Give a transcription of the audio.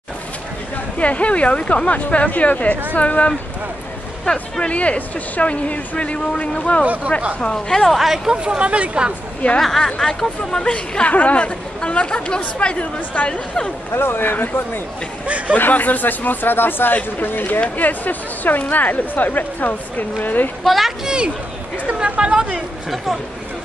Yeah, here we are. We've got a much better view of it. So that's really it. It's just showing you who's really ruling the world, the reptiles. Hello, I come from America. Yeah. I come from America. Right. And my dad loves Spider-Man style. Hello, record me. Yeah, it's just showing that. It looks like reptile skin, really. Polaki! Jestem napalony! To.